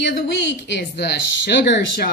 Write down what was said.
Of the week is the Sugar Shark.